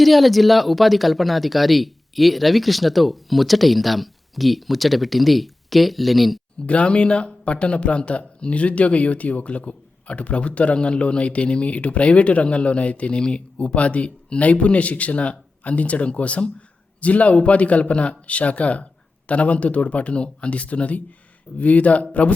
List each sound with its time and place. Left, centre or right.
0.0 s speech: centre
6.7 s speech: left